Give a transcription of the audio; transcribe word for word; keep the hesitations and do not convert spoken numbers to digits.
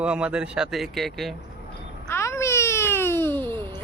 আমাদের সাথে কে কে? আমি।